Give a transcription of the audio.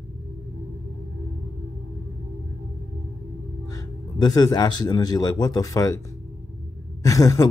This is Ashley's energy, like, what the fuck?